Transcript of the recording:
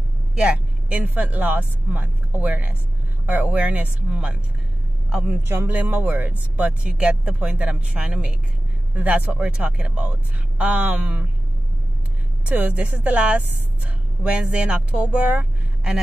Yeah, Infant Loss Month Awareness or Awareness Month. I'm jumbling my words, but you get the point that I'm trying to make. That's what we're talking about. So this is the last Wednesday in October, and